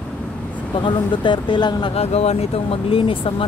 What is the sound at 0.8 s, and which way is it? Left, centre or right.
Speech, left.